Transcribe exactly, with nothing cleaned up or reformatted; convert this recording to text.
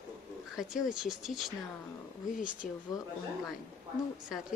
Хотела частично вывести в онлайн. Ну, соответственно,